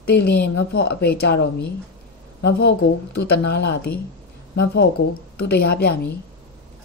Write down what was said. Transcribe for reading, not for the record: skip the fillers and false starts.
သေလျှင် မဖော့အပါယ်ကျတော့မည်။ မဖော့ကို သူသနားလှသည်။ မဖော့ကို သူတရားပြမည်။